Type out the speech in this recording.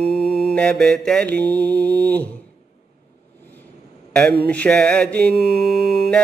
نبتليه أمشاج.